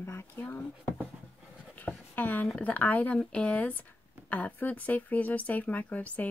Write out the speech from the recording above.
Vacuum. And the item is food safe, freezer safe, microwave safe.